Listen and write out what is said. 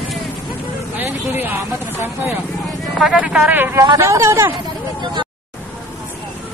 Kayaknya dibeli amat sama sampah ya. Pokoknya dicari yang ada. Ya udah.